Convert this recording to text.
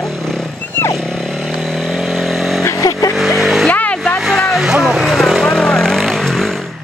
Yes, that's what I was talking about. One more.